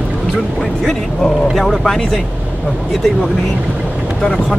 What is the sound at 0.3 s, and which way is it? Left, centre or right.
Speech, centre.